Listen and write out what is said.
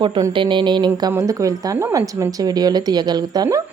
ఉంటేనే నేను ఇంకా ముందుకు వెళ్తాను, మంచి మంచి వీడియోలు తీయగలుగుతాను.